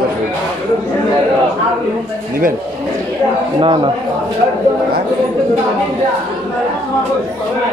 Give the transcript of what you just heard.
নিবেন? না না। হ্যাঁ?